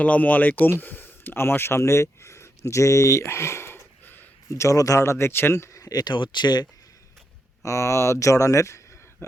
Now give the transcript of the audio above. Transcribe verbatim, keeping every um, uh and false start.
আসসালামু আলাইকুম। আমার সামনে যেই জলধারাটা দেখছেন, এটা হচ্ছে জর্ডানের।